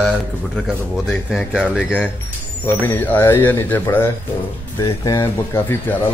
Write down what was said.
Computer का, तो वो देखते हैं क्या लेके आए। तो अभी नहीं आया ही है, नीचे पड़ा है, तो देखते हैं। वो काफ़ी प्यारा।